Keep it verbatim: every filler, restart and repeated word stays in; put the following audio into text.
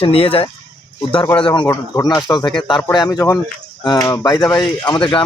নিয়ে যায়, উদ্ধার করে যখন ঘট- ঘটনাস্থল থেকে। তারপরে আমি যখন বাইদা বাই আমাদের গ্রাম।